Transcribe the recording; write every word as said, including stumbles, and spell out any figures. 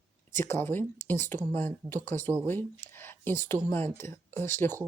цікавий, інструмент доказовий, інструмент шляхом.